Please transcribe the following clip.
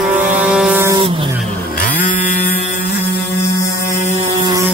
(no speech)